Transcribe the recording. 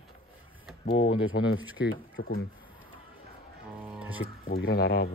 뭐 근데 저는 솔직히 조금 다시 뭐 일어나라.